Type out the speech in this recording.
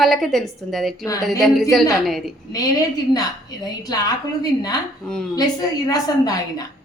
వాళ్ళకే తెలుస్తుంది అది ఎట్లుంటది, దాని రిజల్ట్ అనేది. నేనే తిన్నా, ఇట్లా ఆకులు తిన్నా, ప్లస్ ఈ రసం తాగిన.